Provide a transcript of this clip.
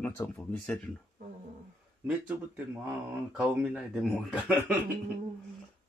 の全部見せるの。目つぶっても、顔見ないでも。